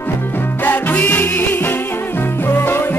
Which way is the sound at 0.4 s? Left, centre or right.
Left.